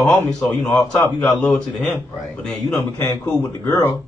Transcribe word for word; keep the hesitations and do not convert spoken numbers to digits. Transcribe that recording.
Homie, so you know, off top, you got loyalty to him. Right. But then you done became cool with the girl.